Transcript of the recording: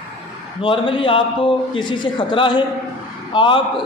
Normally आपको किसी से ख़तरा है, आप।